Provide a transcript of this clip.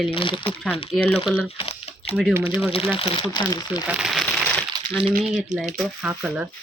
म्हणजे खूप छान येलो कलर व्हिडिओमध्ये बघितला असेल, खूप छान दिसत होता. आणि मी घेतला आहे तो हा कलर.